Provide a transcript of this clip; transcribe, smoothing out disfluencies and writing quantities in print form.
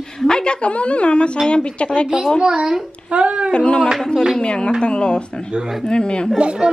Ai, kaka monu mama sayang picak lai koko. This one. Karena matan sorin mean, matan loos. Ne'e mean.